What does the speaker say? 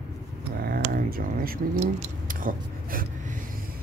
و انجامش می‌دیم. خب.